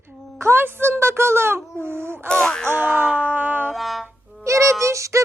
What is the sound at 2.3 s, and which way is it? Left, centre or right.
Music, centre.